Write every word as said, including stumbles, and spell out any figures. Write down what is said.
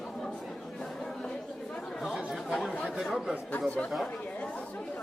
Widzę, że paniom się ten obraz podoba, tak?